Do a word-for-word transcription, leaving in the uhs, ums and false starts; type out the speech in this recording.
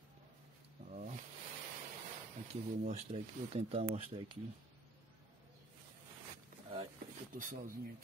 Ó. Aqui eu vou mostrar aqui, vou tentar mostrar aqui. Ai, eu tô sozinho aqui.